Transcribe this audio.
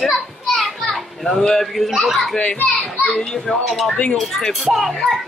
En dan heb ik dus een bord gekregen. Dan kun je hier zo allemaal dingen opscheppen.